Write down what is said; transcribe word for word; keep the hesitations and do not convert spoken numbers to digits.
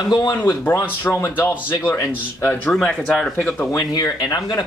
I'm going with Braun Strowman, Dolph Ziggler, and uh, Drew McIntyre to pick up the win here, and I'm going to